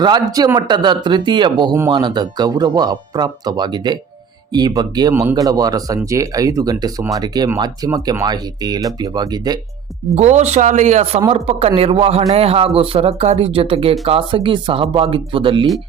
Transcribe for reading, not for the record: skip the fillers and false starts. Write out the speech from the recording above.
ರಾಜ್ಯ ಮಟ್ಟದ ತೃತೀಯ ಬಹುಮಾನದ ಗೌರವ ಪ್ರಾಪ್ತವಾಗಿದೆ. ಈ ಬಗ್ಗೆ ಮಂಗಳವಾರ ಸಂಜೆ 5 ಗಂಟೆ ಸುಮಾರಿಗೆ ಮಾಧ್ಯಮಕ್ಕೆ ಮಾಹಿತಿ ಲಭ್ಯವಾಗಿದೆ. ಗೋಶಾಲೆಯ ಸಮರ್ಪಕ ನಿರ್ವಹಣೆ ಹಾಗೂ ಸರಕಾರಿ ಜೊತೆಗೆ ಖಾಸಗಿ ಸಹಭಾಗಿತ್ವದಲ್ಲಿ.